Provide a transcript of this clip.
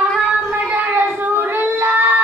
Muhammadan Rasulullah.